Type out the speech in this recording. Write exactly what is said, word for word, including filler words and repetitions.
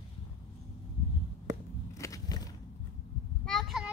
Now can I